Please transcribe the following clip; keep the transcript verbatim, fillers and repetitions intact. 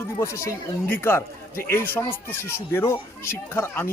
দিবসে সেই অঙ্গীকার যে এই সমস্ত শিশুদেরও শিক্ষার।